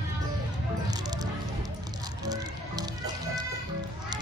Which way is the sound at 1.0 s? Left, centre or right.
Centre.